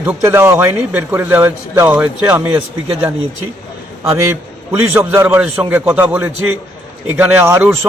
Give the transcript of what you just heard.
ঢুকতে দেওয়া হয়নি, বের করে দেওয়া হয়েছে। আমি এসপিকে জানিয়েছি, আমি পুলিশ অবজারভারের সঙ্গে কথা বলেছি। এখানে আরও।